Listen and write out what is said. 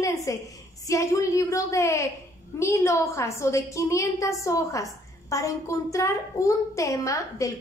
Si hay un libro de 1000 hojas o de 500 hojas, para encontrar un tema del